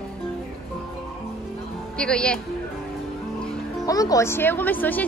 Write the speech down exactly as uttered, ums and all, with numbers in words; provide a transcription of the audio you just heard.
一个眼。我们过去，我们首先。